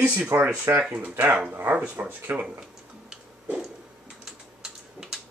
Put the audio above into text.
Easy part is tracking them down. The hardest part is killing them.